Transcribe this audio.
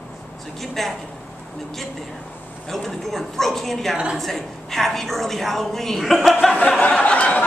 So I get back, and when I get there, I open the door and throw candy at them and say, "Happy early Halloween."